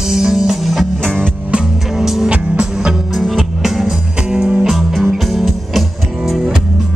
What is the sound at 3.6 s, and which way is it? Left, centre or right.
Music, centre.